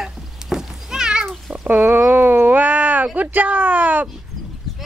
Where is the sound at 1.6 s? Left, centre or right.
Right.